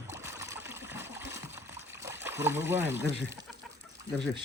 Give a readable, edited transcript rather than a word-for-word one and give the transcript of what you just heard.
Промиваємо, держи. Держи.